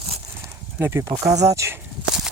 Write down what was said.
Lepiej pokazać.